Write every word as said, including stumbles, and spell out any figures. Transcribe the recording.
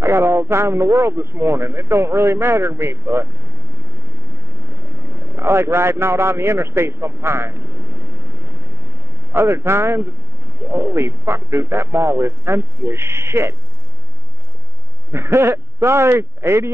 I got all the time in the world this morning. It don't really matter to me, but I like riding out on the interstate sometimes. Other times, holy fuck, dude, that mall is empty as shit. Sorry, A D.